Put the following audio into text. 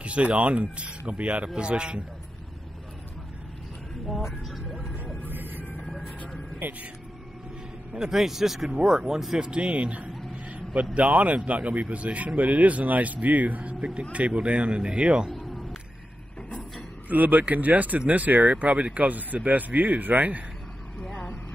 You see the awning's going to be out of position. Yep. In a pinch, this could work, 115. But the awning's not going to be positioned, but it is a nice view. Picnic table down in the hill. A little bit congested in this area, probably because it's the best views, right? Yeah.